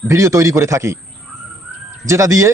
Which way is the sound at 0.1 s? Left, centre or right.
Right.